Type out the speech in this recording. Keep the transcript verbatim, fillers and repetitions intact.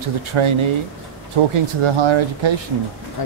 To the trainee, talking to the higher education.